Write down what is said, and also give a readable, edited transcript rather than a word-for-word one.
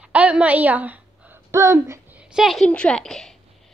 Out my ear. Boom. Second trick.